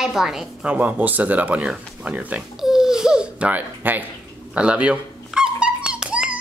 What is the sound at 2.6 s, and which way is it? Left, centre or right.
Babbling, centre.